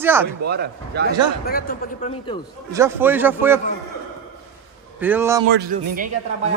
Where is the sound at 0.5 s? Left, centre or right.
Right.